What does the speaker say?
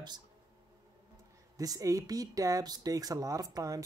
This AP tabs takes a lot of time.